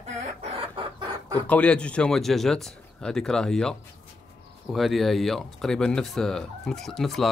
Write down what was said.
وبقاو لي هاد جوج هما دجاجات، هذيك راه هي وهذه هي، تقريبا نفس.